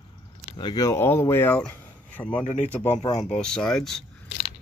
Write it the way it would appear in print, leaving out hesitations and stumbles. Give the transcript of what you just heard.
that go all the way out from underneath the bumper on both sides.